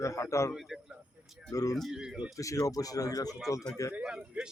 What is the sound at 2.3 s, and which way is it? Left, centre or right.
Speech, left.